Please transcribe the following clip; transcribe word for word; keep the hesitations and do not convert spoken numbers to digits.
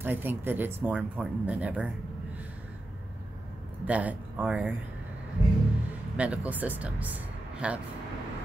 I think that it's more important than ever that our medical systems have.